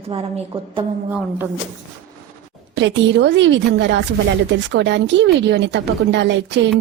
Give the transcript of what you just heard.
ద్వారా మీకు ఉత్తమంగా ఉంటుంది. ప్రతిరోజు ఈ విధంగా రాశి ఫలాలు తెలుసుకోవడానికి వీడియోని తప్పకుండా లైక్ చేయండి.